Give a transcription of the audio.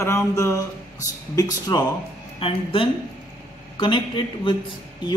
Around the big straw and then connect it with